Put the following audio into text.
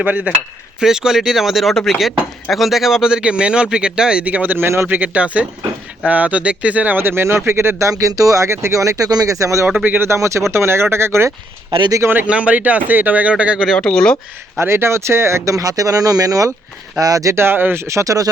বাড়িতে দেখো, ফ্রেশ কোয়ালিটির আমাদের অটো ব্রিকেট। এখন দেখাবো আপনাদেরকে ম্যানুয়াল ব্রিকেটটা। এদিকে আমাদের ম্যানুয়াল ব্রিকেটটা আছে। তো দেখতেছেন আমাদের ম্যানুয়াল ব্রিকেটের দাম কিন্তু আগের থেকে অনেকটা কমে গেছে। আমাদের অটো ব্রিকেটের দাম হচ্ছে বর্তমানে 11 টাকা করে। আর এদিকে অনেক নাম্বারিটা আছে, এটাও 11 টাকা করে অটোগুলো। আর এটা হচ্ছে একদম হাতে বানানো ম্যানুয়াল, যেটা সচরাচর।